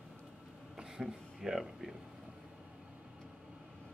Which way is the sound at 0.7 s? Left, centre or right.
Centre.